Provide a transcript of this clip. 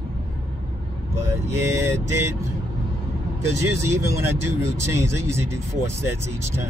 But yeah, it did. Because usually even when I do routines, I usually do 4 sets each time.